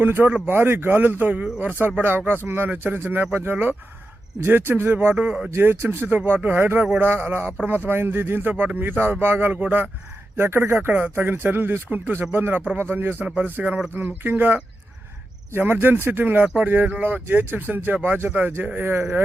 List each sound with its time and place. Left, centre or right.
0.0 s speech: right
5.1 s speech: centre
5.5 s speech: right
10.3 s speech: right
10.8 s speech: right
13.2 s speech: right